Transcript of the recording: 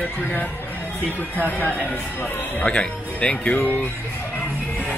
Tuna, seafood tartar, and scallop. Okay, thank you.